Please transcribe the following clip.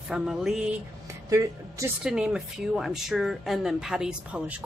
Family. There, just to name a few, I'm sure, and then Patty's Polish.